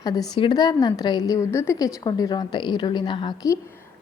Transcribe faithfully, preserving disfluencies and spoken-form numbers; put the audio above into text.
ಅದು ಸಿಡ್ದಾದ ನಂತರ ಇಲ್ಲಿ ಉದ್ದುದ್ದಕ್ಕೆ ಹೆಚ್ಕೊಂಡಿರುವಂಥ ಈರುಳ್ಳಿನ ಹಾಕಿ.